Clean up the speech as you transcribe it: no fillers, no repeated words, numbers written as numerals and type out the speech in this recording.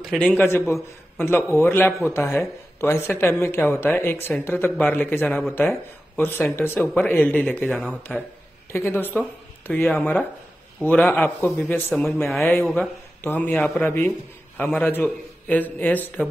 Threading का जब मतलब ओवरलैप होता है तो ऐसे टाइम में क्या होता है, एक सेंटर तक बार लेके जाना होता है और सेंटर से ऊपर एलडी लेके जाना होता है। ठीक है दोस्तों, तो ये हमारा पूरा आपको बीबीएस समझ में आया ही होगा। तो हम यहाँ पर अभी हमारा जो